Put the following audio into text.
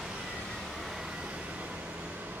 (no speech)